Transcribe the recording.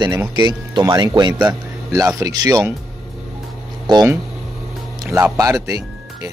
Tenemos que tomar en cuenta la fricción con la parte